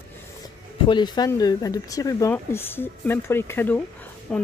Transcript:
Pour les fans de petits rubans, ici, même pour les cadeaux, on